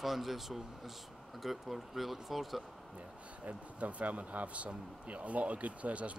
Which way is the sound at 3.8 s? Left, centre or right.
Right.